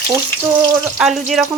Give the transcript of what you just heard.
পোস্তর আলু যেরকম।